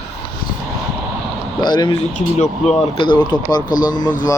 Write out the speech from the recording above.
Dairemiz iki bloklu. Arkada otopark alanımız var.